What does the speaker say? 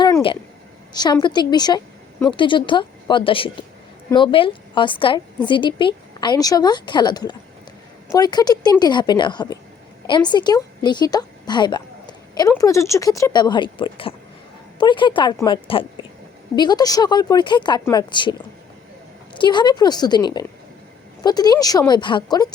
সাধারণ জ্ঞান, সাম্প্রতিক বিষয়, মুক্তিযুদ্ধ, পদ্মা সেতু, নোবেল, অস্কার, জিডিপি, আইনসভা, খেলাধুলা। পরীক্ষাটি তিনটি ধাপে নেওয়া হবে: এমসিকিউ, লিখিত, ভাইবা এবং প্রযোজ্য ক্ষেত্রে ব্যবহারিক পরীক্ষা। পরীক্ষায় কাটমার্ক থাকবে। বিগত সকল পরীক্ষায় কাটমার্ক ছিল। কিভাবে প্রস্তুতি নেবেন? প্রতিদিন সময় ভাগ করে।